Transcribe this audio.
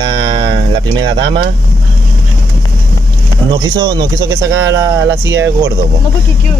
La primera dama no quiso que sacara la silla del gordo, po. No, porque quiero.